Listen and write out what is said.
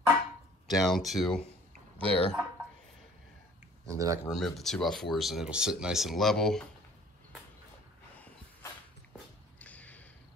down to there. And then I can remove the 2x4s and it'll sit nice and level.